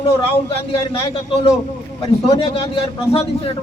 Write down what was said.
రాహుల్ గాంధీ గారి నాయకత్వంలో మరి సోనియా గాంధీ గారు ప్రసాదించినటువంటి.